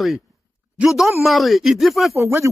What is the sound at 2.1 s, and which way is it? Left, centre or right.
Speech, right.